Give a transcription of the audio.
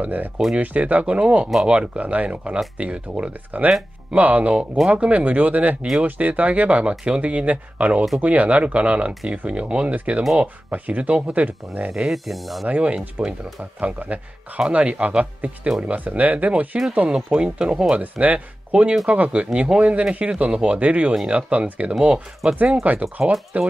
でね、購入していただくのも、まあ悪くはないのかなっていうところですかね。まあ、5泊目無料でね、利用していただければ、まあ、基本的にね、お得にはなるかな、なんていうふうに思うんですけども、まあ、ヒルトンホテルもね、0.74円1ポイントの単価ね、かなり上がってきておりますよね。でも、ヒルトンのポイントの方はですね、購入価格、日本円でね、ヒルトンの方は出るようになったんですけども、まあ、前回と変わってお